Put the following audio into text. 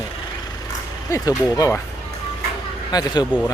เฮ้ยเทอร์โบป่าวะ น่าจะเทอร์โบนะ